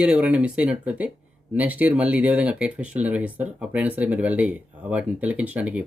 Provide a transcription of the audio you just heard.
Year ఎవరైనా miss అయినట్లయితే next year మళ్ళీ ఇదే విధంగా కైట్ ఫెస్టివల్ నిర్వహిస్తారు. అప్పుడైనా సరే మీరు వెళ్ళి వాటిని తిలకించడానికి.